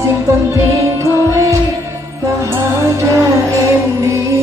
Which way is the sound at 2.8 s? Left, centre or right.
Right.